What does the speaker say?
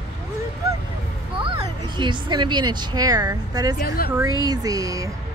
He's just going to be in a chair. That is crazy.